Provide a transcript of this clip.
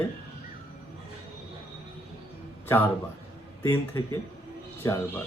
4 বার, 3 থেকে 4 বার।